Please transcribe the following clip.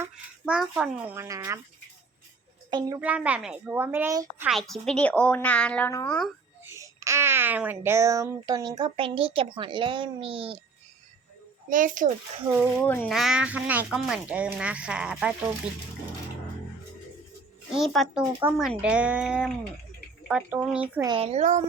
บ้านของหนูนะ เป็นรูปร่างแบบไหนเพราะว่าไม่ได้ถ่ายคลิปวิดีโอนานแล้วเนาะ เหมือนเดิม ตัวนี้ก็เป็นที่เก็บของเล่นมี เล่นสุดคูณนะข้างในก็เหมือนเดิมนะคะ ประตูปิด นี่ประตูก็เหมือนเดิม ประตูมีแขวนร่ม